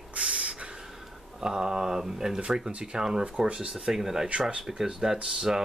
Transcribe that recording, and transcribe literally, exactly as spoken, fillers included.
Um, and the frequency counter, of course, is the thing that I trust because that's uh,